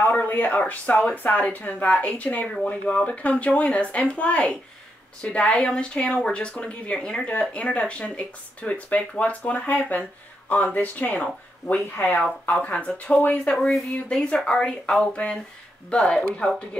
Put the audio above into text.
Daughter Leah are so excited to invite each and every one of you all to come join us and play. Today on this channel, we're just going to give you an introduction to expect what's going to happen on this channel. We have all kinds of toys that we reviewed. These are already open, but we hope to get